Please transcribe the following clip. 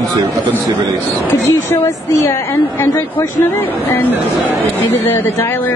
Ubuntu release. Could you show us the Android portion of it and maybe the dialer?